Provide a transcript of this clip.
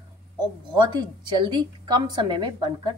और बहुत ही जल्दी कम समय में बनकर।